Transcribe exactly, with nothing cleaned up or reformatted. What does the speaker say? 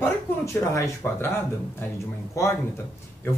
Para que quando eu tiro a raiz quadrada ali de uma incógnita, eu